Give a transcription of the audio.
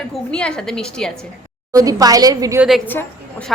ঘুগনি আর সাথে মিষ্টি আছে। নদী পায়েলের ভিডিও দেখছে। ও।